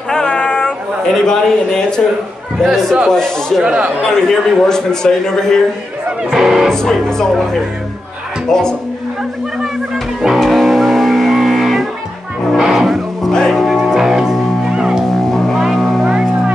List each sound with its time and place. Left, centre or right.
0.1 s a sound: centre
1.0 s a man's voice: centre
2.6 s a man's voice: centre
3.1 s a man's voice: centre
3.6 s speech: centre
4.1 s a man's voice: centre
6.3 s speech: centre
6.7 s a man's voice: centre
8.5 s a man's voice: centre
10.4 s music: centre
13.9 s music: centre
15.3 s music: centre
16.1 s music: right